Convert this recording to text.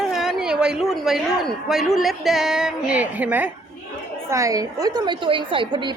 นะคะนี่วัยรุ่นวัยรุ่น วัยรุ่นเล็บแดงนี่เห็นไหม ใส่อุ้ยทำไมตัวเองใส่พอดี